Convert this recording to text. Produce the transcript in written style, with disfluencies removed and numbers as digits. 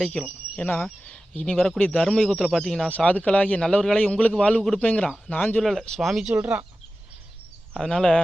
கிடைக்கும். ஏன்னா இனி வரக்கூடிய தர்மயுகத்தில் பார்த்தீங்கன்னா சாதுக்களாகிய நல்லவர்களை உங்களுக்கு வாழ்வு கொடுப்பேங்கிறான். நான் சொல்லலை, சுவாமி சொல்கிறான். அதனால்.